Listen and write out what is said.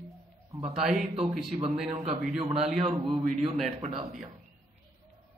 बताई तो किसी बंदे ने उनका वीडियो बना लिया और वो वीडियो नेट पर डाल दिया।